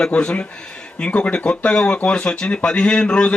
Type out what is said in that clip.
కోర్సులు. ఇంకొకటి కొత్తగా ఒక కోర్సు వచ్చింది, 15 రోజుల.